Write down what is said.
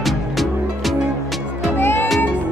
Go Bears!